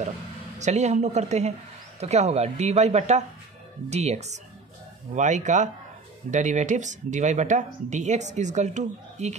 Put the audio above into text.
तरफ। चलिए हम लोग करते हैं, तो क्या होगा, dy बटा dx, y का derivatives dy बटा dx is equal to e।